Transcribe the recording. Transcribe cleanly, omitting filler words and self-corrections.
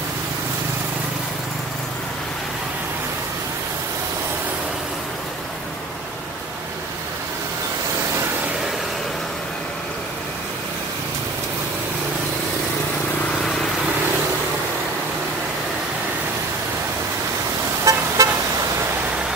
(no speech)